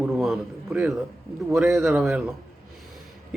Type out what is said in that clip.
உருவானது. புரியுதா? இது ஒரே தடவையில் தான்.